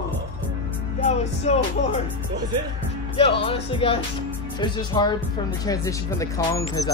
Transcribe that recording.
That was so hard. Was it? Yo, honestly, guys, it was just hard from the transition from the Kong because